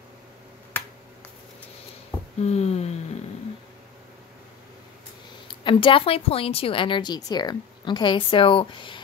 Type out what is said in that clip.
I'm definitely pulling two energies here. Okay, so